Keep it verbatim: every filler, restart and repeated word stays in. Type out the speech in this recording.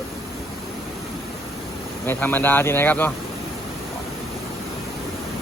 ไม่ธรรมดาที่ไหนครับเนาะ